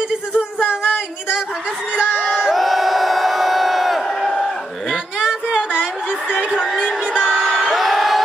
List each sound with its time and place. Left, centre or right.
0.3 s a sound: right
2.0 s crowd: right
2.5 s crowd: centre
7.7 s crowd: centre